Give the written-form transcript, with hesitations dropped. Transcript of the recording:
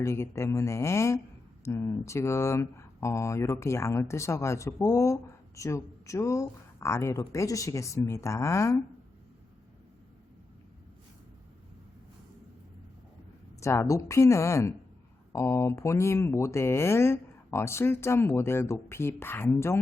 걸리기 때문에 지금 이렇게 양을 뜨셔가지고 쭉쭉 아래로 빼주시겠습니다. 자, 높이는 본인 모델, 실전 모델 높이 반 정도.